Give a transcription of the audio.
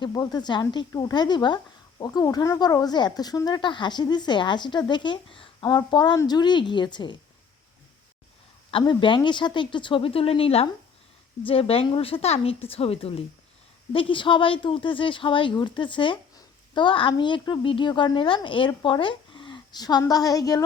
বলতেছে, আন্টি একটু উঠাই দিবা। ওকে উঠানোর পর ও যে এত সুন্দর একটা হাসি দিছে, হাসিটা দেখে আমার পরাণ জুড়িয়ে গিয়েছে। আমি ব্যাঙের সাথে একটু ছবি তুলে নিলাম, যে ব্যাঙগুলোর সাথে আমি একটু ছবি তুলি। দেখি সবাই তুলতেছে, সবাই ঘুরতেছে, তো আমি একটু ভিডিও করে নিলাম। এরপরে সন্ধ্যা হয়ে গেল।